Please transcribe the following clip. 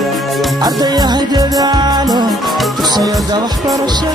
Ardayahay dadaalo dugsiyada waxbarashada.